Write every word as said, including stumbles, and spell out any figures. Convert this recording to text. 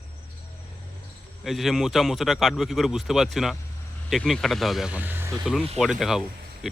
এই যে সেই মোচা, মোচাটা কাটবে কী করে বুঝতে পারছি না, টেকনিক খাটাতে হবে এখন। তো চলুন পরে দেখাবো।